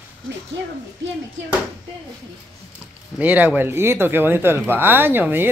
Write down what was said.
Me quiebro mi pie, me quiebro mi pelo. Mira, abuelito, qué bonito el baño, mira.